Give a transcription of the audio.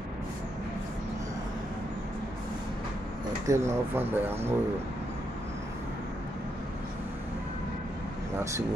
Hotel na ofanda yango oyo. Merci.